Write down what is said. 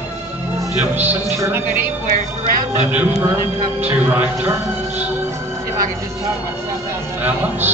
Dip center. I could even wear it around. Maneuver, two right turns. If I could just talk myself out of Balance.